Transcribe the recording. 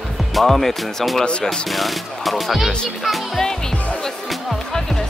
마음에 드는 선글라스가 있으면 바로 사기로 했습니다. 프레임이 이쁜 거 있으면 바로 사기로.